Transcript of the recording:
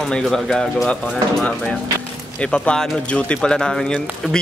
May gagawa pa kayo mamaya. Eh paano, duty pala namin yun.